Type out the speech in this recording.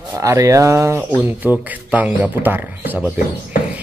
Area untuk tangga putar, sahabat BU.